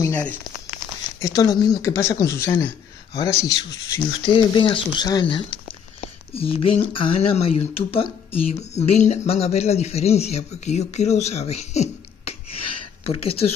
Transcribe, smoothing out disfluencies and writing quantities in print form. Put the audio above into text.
Linares. Esto es lo mismo que pasa con Susana. Ahora, si ustedes ven a Susana y ven a Ana Mayuntupa y ven, van a ver la diferencia, porque yo quiero saber, porque esto es